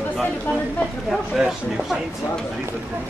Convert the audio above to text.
Василю, пане Дмитро, прошу. Перші пшениці зрізати.